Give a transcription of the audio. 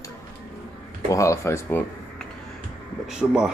We'll holla Facebook. Make sure my